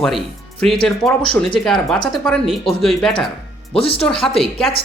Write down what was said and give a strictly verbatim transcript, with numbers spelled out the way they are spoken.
ওভারেই। Free হিটের পর অবশ্য নিজেকে আর বাঁচাতে পারেননি অভিজ্ঞ ব্যাটার। বশিষ্ঠর হাতে ক্যাচ।